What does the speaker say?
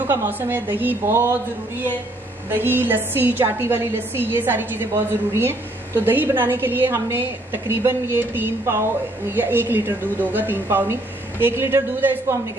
का मौसम है, दही बहुत ज़रूरी है। दही, लस्सी, चाटी वाली लस्सी, ये सारी चीज़ें बहुत ज़रूरी हैं। तो दही बनाने के लिए हमने तकरीबन ये 3 पाव या 1 लीटर दूध होगा, 3 पाव नहीं, 1 लीटर दूध है। इसको हमने